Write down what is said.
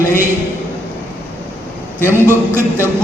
தெம்புக்கு தெம்பு.